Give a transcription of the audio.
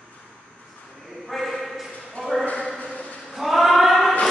Okay, break, over, climb.